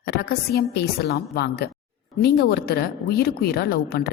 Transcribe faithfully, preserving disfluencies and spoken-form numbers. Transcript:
ரகசியம் பேசலாம் வாங்க. நீங்கள் ஒருத்தரை உயிருக்குயிராக லவ் பண்ணுறீங்க.